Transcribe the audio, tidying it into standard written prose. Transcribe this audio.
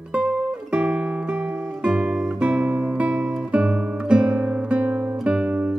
(no speech)